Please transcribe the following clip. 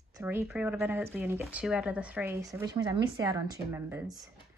3 pre-order benefits, but you only get 2 out of the 3, so which means I miss out on 2 members.